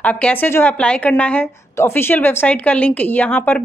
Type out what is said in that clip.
अब कैसे जो है अप्लाई करना है, तो ऑफिशियल वेबसाइट का लिंक यहाँ पर।